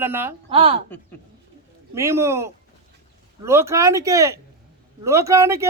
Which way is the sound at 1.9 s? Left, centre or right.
Centre.